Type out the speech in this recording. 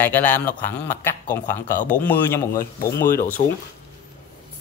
Cây lam là khoảng mặt cắt còn khoảng cỡ 40 nha mọi người, 40 độ xuống.